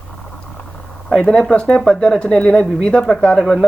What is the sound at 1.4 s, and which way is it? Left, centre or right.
A man's voice, centre.